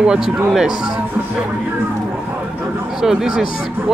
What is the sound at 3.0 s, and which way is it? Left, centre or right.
Speech, centre.